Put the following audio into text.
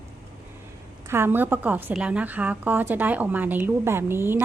ค่ะเมื่อประกอบเสร็จแล้วนะคะ ก็จะได้ออกมาในรูปแบบนี้